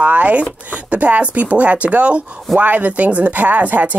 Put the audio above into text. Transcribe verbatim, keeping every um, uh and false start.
The past people had to go, why the things in the past had to